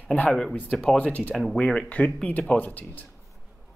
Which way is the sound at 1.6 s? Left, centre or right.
Centre.